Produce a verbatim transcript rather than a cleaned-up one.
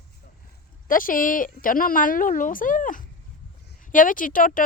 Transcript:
Đó là cho nó mà luôn luôn xí. Giờ bây chỉ cho.